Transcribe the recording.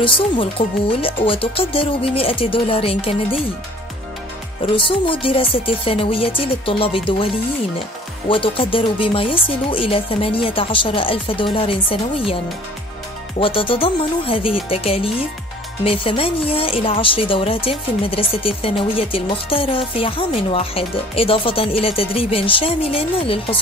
رسوم القبول وتقدر ب100 دولار كندي. رسوم الدراسة الثانوية للطلاب الدوليين وتقدر بما يصل إلى 18 ألف دولار سنويا، وتتضمن هذه التكاليف من 8 إلى 10 دورات في المدرسة الثانوية المختارة في عام واحد، إضافة إلى تدريب شامل للحصول.